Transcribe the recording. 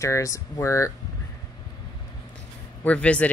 Were visiting.